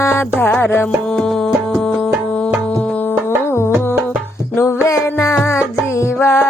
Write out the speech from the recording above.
ఆధారము, నువ్వే నా జీవా.